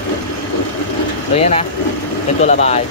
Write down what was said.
ตัวนี้นะ เป็นตัวระบาย